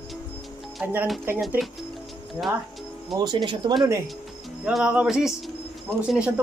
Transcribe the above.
Kanya-kanyang trick. Di ba? Mahusay na siyang tumalon eh. Di ba mga ka-overseas? Mahusay na siyang tumalon.